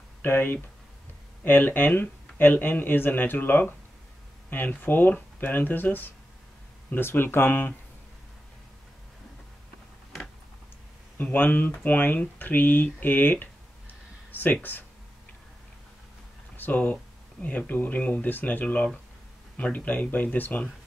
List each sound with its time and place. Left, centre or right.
0.2 s speech: left
11.1 s speech: left
16.5 s speech: left